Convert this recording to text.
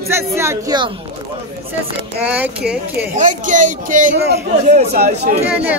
Sesi akio. Sesi, eke, eke. Eke, eke. Kene.